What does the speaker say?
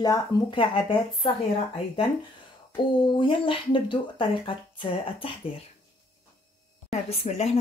إلى مكعبات صغيرة أيضا. ويلا نبدو طريقة التحضير. بسم الله.